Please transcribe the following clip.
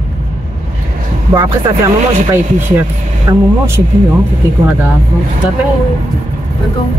Bon, après, ça fait un moment que j'ai pas été chez. Un moment, je sais plus, hein, c'était quand la dernière fois. Tu t'appelles? Quand?